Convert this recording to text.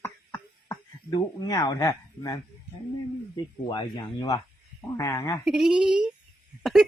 ดุเหงาแท้ นั่น ไปกั๋วอะหยังอยู่วะ ห่างอะ